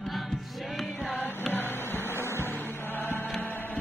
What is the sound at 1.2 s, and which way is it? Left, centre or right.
Vehicle, left.